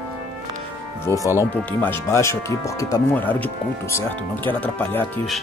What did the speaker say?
Vou falar um pouquinho mais baixo aqui porque tá num horário de culto, certo? Não quero atrapalhar aqui os